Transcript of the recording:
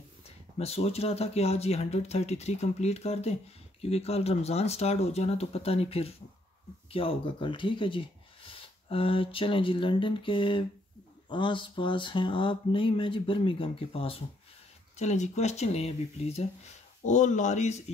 मैं सोच रहा था कि आज ये 133 कंप्लीट कर दें, क्योंकि कल रमज़ान स्टार्ट हो जाना तो पता नहीं फिर क्या होगा कल। ठीक है जी, चलें जी, लंदन के आस पास हैं आप? नहीं, मैं जी बर्मिंघम के पास हूँ। चलें जी, क्वेश्चन लें अभी प्लीज़ है। All lorries.